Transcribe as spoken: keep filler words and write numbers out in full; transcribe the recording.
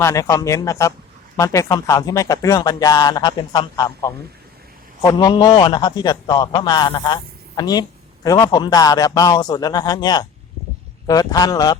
มาในคอมเมนต์นะครับ มันเป็นคำถามที่ไม่กระเตื้องปัญญานะครับ เป็นคำถามของ คนโง่ๆนะครับ ที่จะตอบเข้ามานะฮะอันนี้ถือว่าผมด่าแบบเบาสุดแล้วนะฮะเนี่ย เกิดทันเหรอ